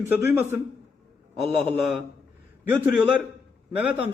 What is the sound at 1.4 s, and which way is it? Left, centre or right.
A man's voice, centre.